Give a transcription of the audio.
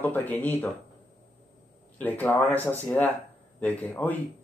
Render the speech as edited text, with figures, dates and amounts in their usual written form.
Pequeñito, le clavan esa ansiedad de que, oye,